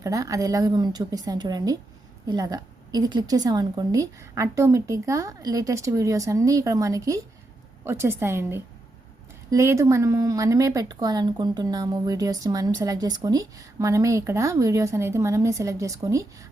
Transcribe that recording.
ఇక్కడ అది ఎలాగో ఇప్పుడు నేను చూపిస్తాను చూడండి. ఇలాగా ఇది క్లిక్ చేసామనుకోండి, ఆటోమేటిక్గా లేటెస్ట్ వీడియోస్ అన్నీ ఇక్కడ మనకి వచ్చేస్తాయండి. లేదు మనమే పెట్టుకోవాలనుకుంటున్నాము వీడియోస్ని, మనం సెలెక్ట్ చేసుకొని మనమే ఇక్కడ వీడియోస్ అనేది మనమే సెలెక్ట్ చేసుకొని.